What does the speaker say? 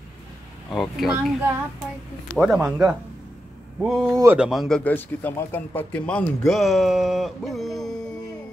Oke. Mangga apa itu? Oh, ada mangga. Bu, ada mangga guys, kita makan pakai mangga. Bu.